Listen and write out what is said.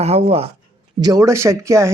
हवा. जेवढं शक्य आहे.